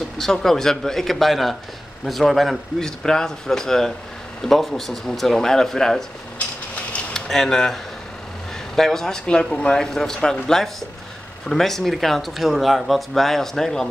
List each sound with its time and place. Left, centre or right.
0.2 s speech: centre
6.3 s a sound: left
7.2 s speech: centre
11.4 s speech: centre